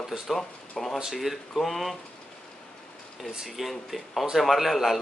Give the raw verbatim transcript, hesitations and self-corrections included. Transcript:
Contestó. Vamos a seguir con el siguiente. Vamos a llamarle a Lalo.